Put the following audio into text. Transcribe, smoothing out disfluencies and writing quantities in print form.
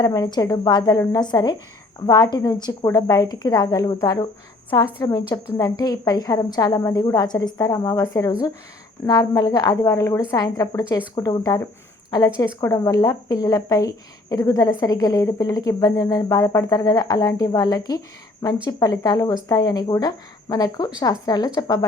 చెడు బాధలున్నా సరే వాటి నుంచి కూడా బయటికి రాగలుగుతారు. శాస్త్రం ఏం చెప్తుందంటే ఈ పరిహారం చాలామంది కూడా ఆచరిస్తారు. అమావాస్య రోజు నార్మల్గా ఆదివారాలు కూడా సాయంత్రం అప్పుడు చేసుకుంటూ ఉంటారు. అలా చేసుకోవడం వల్ల పిల్లలపై ఎదుగుదల సరిగ్గా లేదు, పిల్లలకి ఇబ్బంది ఉందని బాధపడతారు కదా, అలాంటి వాళ్ళకి మంచి ఫలితాలు వస్తాయని కూడా మనకు శాస్త్రాల్లో చెప్పబడింది.